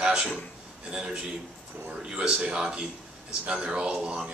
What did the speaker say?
Passion and energy for USA Hockey has been there all along.